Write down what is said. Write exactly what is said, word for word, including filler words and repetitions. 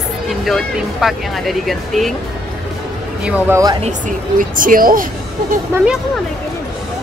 Indo Theme Park yang ada di Genting. Ini mau bawa nih si Ucil. Mami, aku mau naik ini.